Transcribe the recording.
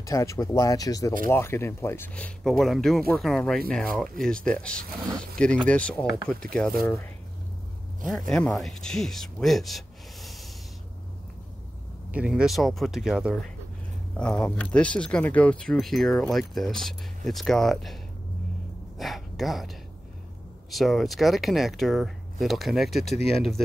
Attached with latches that'll lock it in place. But what I'm working on right now is this, getting this all put together. Where am I? Jeez whiz. Getting this all put together. This is going to go through here like this. It's got, God. So it's got a connector that'll connect it to the end of this.